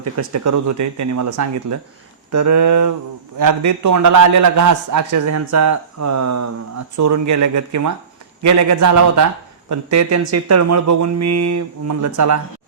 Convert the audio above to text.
ते कष्ट करत होते, त्यांनी मला सांगितलं. तर अगदी तोंडाला आलेला घास अक्षरशः ह्यांचा चोरून गेल्यागत किंवा गेल्यागत झाला होता. पण ते त्यांची तळमळ बघून मी म्हणलं चला.